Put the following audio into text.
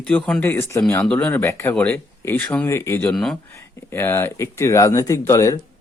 দ্বিতীয় খণ্ডে ইসলামী আন্দোলনের ব্যাখ্যা করে এই সঙ্গে এই জন্য একটি রাজনৈতিক দলের।